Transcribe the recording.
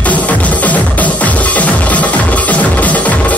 (no speech)